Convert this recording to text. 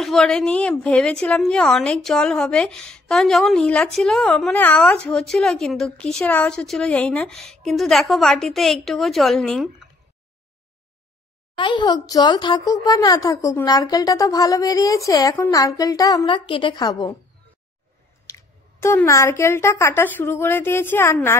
পড়েনি। ভেবেছিলাম যে অনেক জল হবে, কারণ যখন হিলাচ্ছিল মানে আওয়াজ হচ্ছিল, কিন্তু কিসের আওয়াজ হচ্ছিল জানি না। কিন্তু দেখো বাটিতে একটুকু জল নেই। যাই হোক, জল থাকুক বা না থাকুক, নারকেলটা তো ভালো বেরিয়েছে। এখন নারকেলটা আমরা কেটে খাবো। তো নারকেলটা কাটা শুরু করে দিয়েছি, আর।